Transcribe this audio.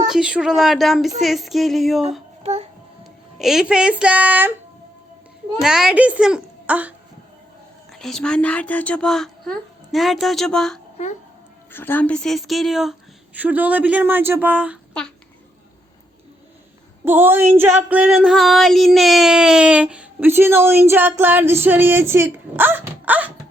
Ki şuralardan bir ses geliyor. Elif Eslem. Neredesin? Ah. Ali Ecmel nerede acaba? Nerede acaba? Şuradan bir ses geliyor. Şurada olabilir mi acaba? Bu oyuncakların haline. Bütün oyuncaklar dışarıya çık. Ah ah.